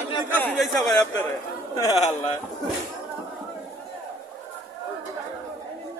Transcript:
ভাই আপনারে আল্লাহ।